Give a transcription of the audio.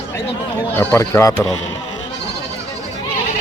ವ್ಯಾಪಾರ ಕೇಳತ್ತಾರ ಅದನ್ನು.